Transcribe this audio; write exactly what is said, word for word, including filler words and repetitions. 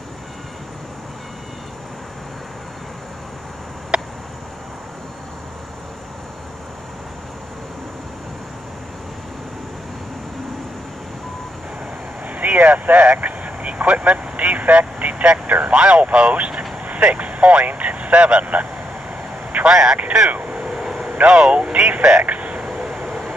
C S X Equipment Defect Detector. Milepost six point seven. Track two. No defects.